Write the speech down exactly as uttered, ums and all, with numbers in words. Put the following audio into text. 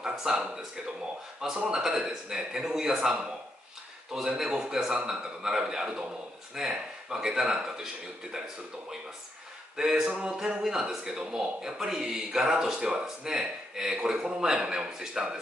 たくさんあるんですけども、まあ、その中でですね、手ぬぐい屋さんも当然ね、呉服屋さんなんかと並びであると思うんですね。まあ、下駄なんかと一緒に売ってたりすると思います。で、その手ぬぐいなんですけども、やっぱり柄としてはですね、えー、これこの前もねお見せしたんです。